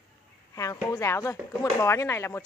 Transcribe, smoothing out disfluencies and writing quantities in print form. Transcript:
Hàng khô ráo rồi, cứ một bó như này là.